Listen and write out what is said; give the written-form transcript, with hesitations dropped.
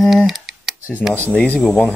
This is nice and easy with one